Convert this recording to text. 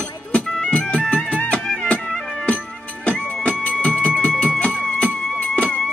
(no speech)